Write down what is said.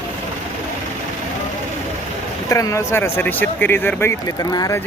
मित्रांनो, सरासरी शेतकरी जर बघितले तर नाराज.